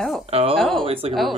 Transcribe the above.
Oh, it's like a